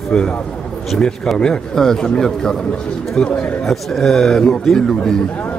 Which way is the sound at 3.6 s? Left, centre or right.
Centre.